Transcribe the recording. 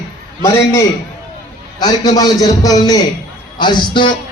మరిన్ని కార్యక్రమాలను జరుపుకోవాలని ఆశిస్తూ.